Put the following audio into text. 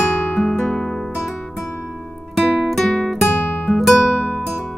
(no speech)